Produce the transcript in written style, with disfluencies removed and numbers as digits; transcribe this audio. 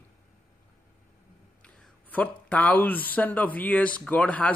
For thousands of years, God has